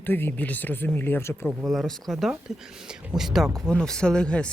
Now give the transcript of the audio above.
Кутові більш зрозумілі, я вже пробувала розкладати. Ось так воно все.